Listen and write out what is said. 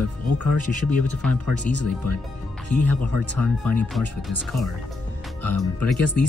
With old cars, you should be able to find parts easily, but he have a hard time finding parts with this car. But I guess these